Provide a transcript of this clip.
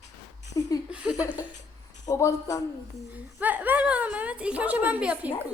O balıktan mıydı? Ver bana Mehmet. İlk önce ben bir yapayım.